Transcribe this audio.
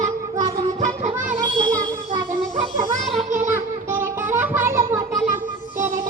वाघानं खंच मारा केला, वाघानं खंच मारा केला, टरा टरा फाडलं पोटाला, टरा.